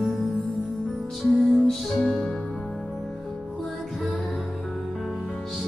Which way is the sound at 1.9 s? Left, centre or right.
Centre.